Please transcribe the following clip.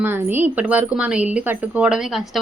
అని. ఇప్పటి వరకు మనం ఇల్లు కట్టుకోవడమే కష్టం.